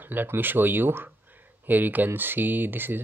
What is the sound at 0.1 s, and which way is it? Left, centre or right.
Speech, right.